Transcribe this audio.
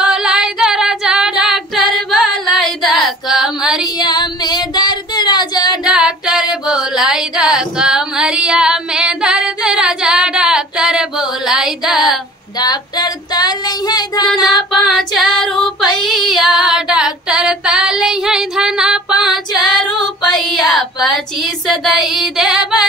बोलाई दा राजा, डॉक्टर बोलाई दा, कमरिया में दर्द राजा, डॉक्टर बोलाई दा, कमरिया में दर्द राजा, डॉक्टर बोलाई दा। डॉक्टर तले है धना 5 रुपैया, डॉक्टर तले है धना 5 रुपैया, 25 दई देब।